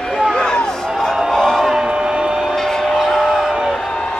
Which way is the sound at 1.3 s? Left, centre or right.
Centre.